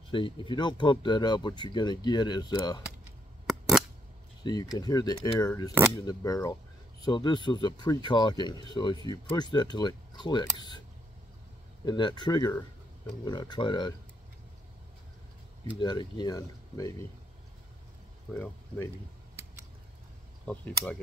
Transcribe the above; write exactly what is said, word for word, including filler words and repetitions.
See, if you don't pump that up, what you're gonna get is, uh, see, you can hear the air just leaving the barrel. So this was a pre-cocking. So if you push that till it clicks, and that trigger, I'm gonna try to do that again, maybe. Well, maybe. I'll see if I can.